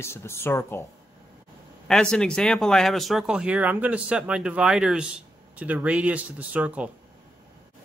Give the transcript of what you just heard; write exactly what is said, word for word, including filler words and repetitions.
Of the circle. As an example, I have a circle here. I'm going to set my dividers to the radius of the circle.